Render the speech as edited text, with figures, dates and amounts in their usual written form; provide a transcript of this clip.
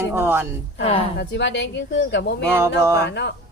งอ่อน ค่ะ ถ้าสิว่าแดงจึ่งครึ่งก็บ่แม่นเนาะป้าเนาะ